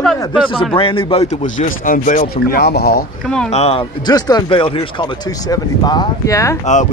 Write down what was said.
Yeah, this is a brand new boat that was just unveiled from Yamaha. Come on. Just unveiled here. It's called a 275. Yeah.